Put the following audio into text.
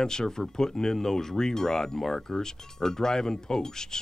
Answer for putting in those re-rod markers or driving posts.